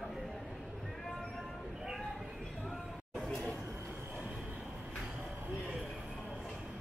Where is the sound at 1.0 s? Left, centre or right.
Centre.